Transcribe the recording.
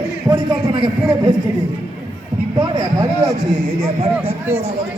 পরিকল্পনাকে পুরো ভেস্তে দিয়েছে। ফিফা রেফারি আছে, এই রেফারি থাকতে ওরা আমাদের।